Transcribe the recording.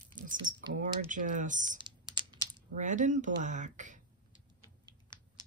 This is gorgeous. Red and black.